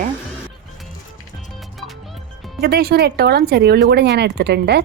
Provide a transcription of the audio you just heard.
ഏകദേശം ഒരു 8ഓളം ചെറിയുള്ളി കൂടെ ഞാൻ എടുത്തിട്ടുണ്ട്.